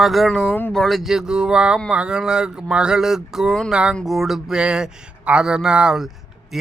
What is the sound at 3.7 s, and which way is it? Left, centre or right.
Speech, centre.